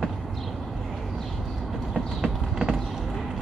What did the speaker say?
(no speech)